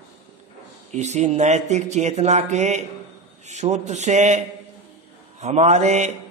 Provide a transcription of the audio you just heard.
इसी नैतिक चेतना के सूत्र से हमारे।